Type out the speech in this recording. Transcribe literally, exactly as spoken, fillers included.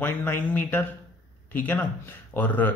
Point nine metre, ठीक है ना। और।